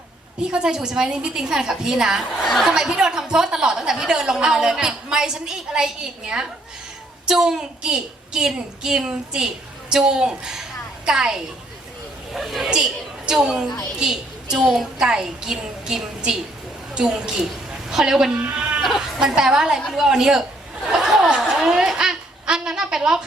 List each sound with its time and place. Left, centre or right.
0.4 s a woman's voice: centre